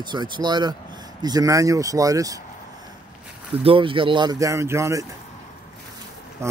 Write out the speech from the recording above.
Side slider. These are manual sliders. The door's got a lot of damage on it.